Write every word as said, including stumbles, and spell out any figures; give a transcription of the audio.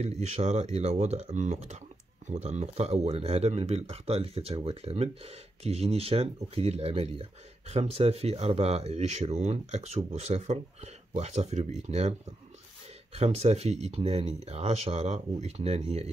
الإشارة إلى وضع النقطة. وضع النقطة أولا، هذا من بين الأخطاء اللي كترتكبها التلاميذ، كيجي نيشان وكيدير العملية. خمسة في أربعة عشرون، أكتب صفر وأحتفظ باثنان. خمسة في اثنان عشرة، واثنان هي.